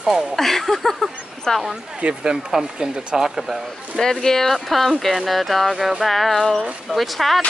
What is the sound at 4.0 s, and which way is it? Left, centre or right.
Speech, centre.